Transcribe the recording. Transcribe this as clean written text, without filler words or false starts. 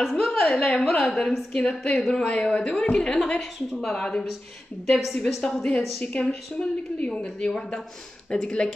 لا عمرها هضر مسكينه تيهضروا معايا وهذا، ولكن أنا غير حشمت والله العظيم باش دابسي باش تاخدي هذا الشيء كامل حشومه لك اليوم. قالت لي وحده هذيك.